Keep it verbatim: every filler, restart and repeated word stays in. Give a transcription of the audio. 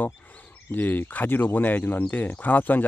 이제 가지로 보내주는데 광합성.